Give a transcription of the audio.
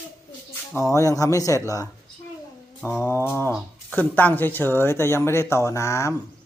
อ๋อ ยังทำไม่เสร็จเหรอ ใช่แล้ว อ๋อ ขึ้นตั้งเฉยๆ แต่ยังไม่ได้ต่อน้ำ